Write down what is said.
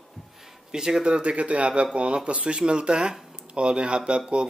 पीछे की तरफ देखें तो यहाँ पे आपको ऑन ऑफ का स्विच मिलता है और यहाँ पे आपको